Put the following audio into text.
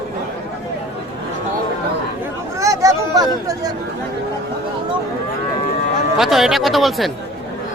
কত এটা কত বলছেন?